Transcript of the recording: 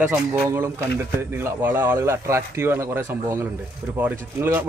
സംഭവങ്ങളും കണ്ടിട്ട് നിങ്ങൾ വളരെ ആളുകൾ അട്രാക്റ്റീവ് ആണ്. കുറേ സംഭവങ്ങളുണ്ട് ഒരുപാട്. നിങ്ങൾ.